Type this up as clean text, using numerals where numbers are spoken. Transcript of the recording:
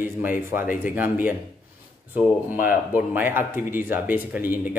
My father is a Gambian. So, but my activities are basically in the